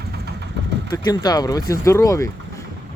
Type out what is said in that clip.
То кентаври, оці здорові.